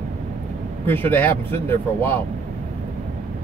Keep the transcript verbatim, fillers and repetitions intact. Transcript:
Pretty sure they have them sitting there for a while.